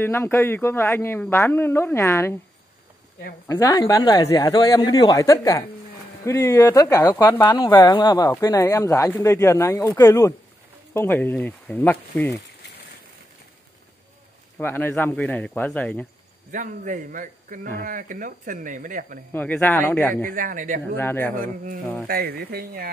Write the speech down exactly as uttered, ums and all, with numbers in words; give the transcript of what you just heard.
Năm cây thì có mà anh bán nốt nhà đi. Giá anh bán rẻ rẻ thôi, em cứ đi hỏi tất cả. Cứ đi tất cả các quán bán không về bảo cây này em giả anh trên đây tiền là anh ok luôn. Không phải, phải mặc gì. Các bạn ơi, răm cây này thì quá dày nhá. Răm dày mà cái nó à. Cái nốt chân này mới đẹp này. Mà cái da nó cũng đẹp nhỉ. Cái da này đẹp luôn. Da đẹp hơn rồi. Tay dưới thế.